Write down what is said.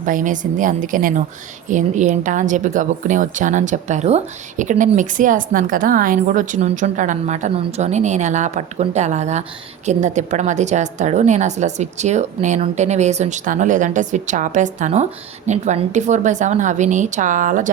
భయమేసింది, అందుకే నేను ఏంటా అని చెప్పి గబుక్కునే వచ్చానని చెప్పారు. ఇక్కడ నేను మిక్సీ వేస్తున్నాను కదా, ఆయన కూడా వచ్చి నుంచుంటాడనమాట. నుంచొని నేను ఎలా పట్టుకుంటే అలాగా కింద తిప్పడం అది చేస్తాడు. నేను అసలు స్విచ్ నేనుంటేనే వేసి ఉంచుతాను, లేదంటే స్విచ్ ఆపేస్తాను. నేను 24/7 హవిని చాలా.